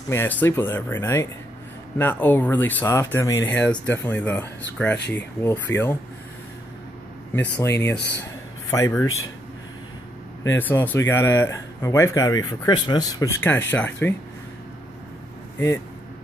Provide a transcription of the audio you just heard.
I mean, I sleep with it every night. Not overly soft. I mean, it has definitely the scratchy wool feel. Miscellaneous fibers. And it's also got a, my wife got it me for Christmas, which kind of shocked me. It